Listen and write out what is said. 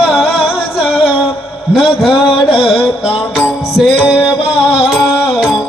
न घडता सेवा.